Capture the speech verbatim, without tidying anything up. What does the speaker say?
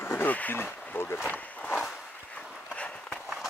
Пили болгарский.